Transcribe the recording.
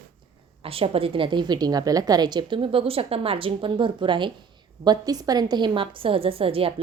अशा पद्धतीने आता ही फिटिंग आपल्याला करायची आहे. तुम्ही बघू शकता मार्जिन पण भरपूर आहे. 32पर्यंत हे माप सहजासहजी आपलं.